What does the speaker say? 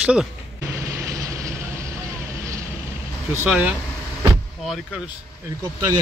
Başladı. Josiah harika bir helikopter.